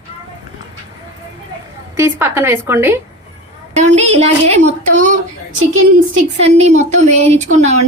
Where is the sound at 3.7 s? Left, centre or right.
Right.